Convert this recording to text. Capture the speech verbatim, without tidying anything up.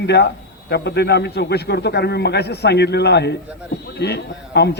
द्या, त्या पद्धतीने आम्ही चौकशी करतो, कारण मी मगाशीच सांगितलेलं आहे की आमच्या.